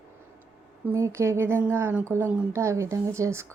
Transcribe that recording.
మీకు ఏ విధంగా అనుకూలంగా ఉంటే ఆ విధంగా చేసుకో.